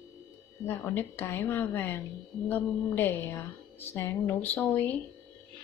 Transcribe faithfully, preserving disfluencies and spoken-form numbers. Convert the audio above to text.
Gạo nếp cái hoa vàng ngâm để sáng nấu xôi ý.